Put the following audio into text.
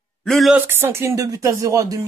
Le LOSC s'incline 2-0 à domicile.